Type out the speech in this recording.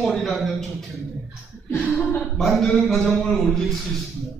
머리라면 좋겠네. 만드는 과정을 올릴 수 있습니다.